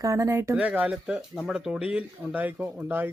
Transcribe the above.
കാണാനായിട്ടും. പഴയ കാലത്ത് നമ്മുടെ തൊടിയിൽ ഉണ്ടായി.